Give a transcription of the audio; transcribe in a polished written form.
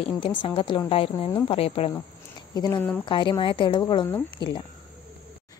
Indian സംഘത്തിലുണ്ടായിരുന്നെന്നും പറയപ്പെടുന്നു. ഇതിനൊന്നും കാര്യമായ തെളിവുകളൊന്നും ഇല്ല.